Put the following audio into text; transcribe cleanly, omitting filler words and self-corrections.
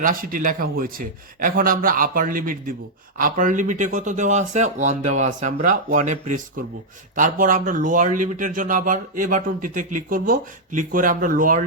রাশিটি লেখা হয়েছে। এখন আমরা আপার লিমিট দিব। আপার লিমিটে কত দেওয়া আছে? 1 দেওয়া আছে, আমরা 1-এ প্রেস করব। তারপর আমরা লোয়ার লিমিটের জন্য আবার এই বাটনটিতে ক্লিক করব। ক্লিক করে আমরা লোয়ার